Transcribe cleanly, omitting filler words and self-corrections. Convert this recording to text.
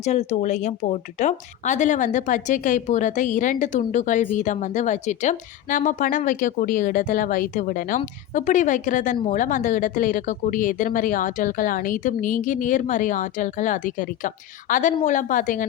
மஞ்சள் தூளையும் போட்டுட்டு அதில் வந்து பச்சை கைப்பூரத்தை 2 துண்டுகள் வீதம் வந்து வச்சுட்டு நம்ம பணம் வைக்கக்கூடிய இடத்துல வைத்து விடணும். இப்படி வைக்கிறதன் மூலம் அந்த இடத்துல இருக்கக்கூடிய எதிர்மறை ஆற்றல்கள் அனைத்தும் நீங்கி நேர்மறை ஆற்றல்கள் அதிகரிக்கும். அதன் மூலம் பார்த்தீங்கன்னா.